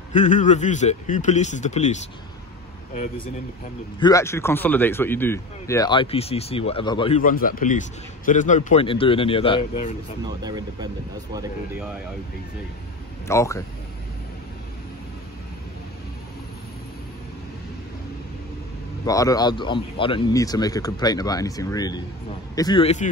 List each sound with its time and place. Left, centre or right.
0.1 s a man's voice: left
4.0 s speech: centre
10.4 s speech: centre
13.3 s speech: centre
19.0 s speech: centre